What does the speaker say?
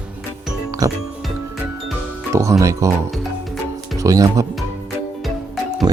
ครับ โต๊ะข้างในก็ สวยงามครับ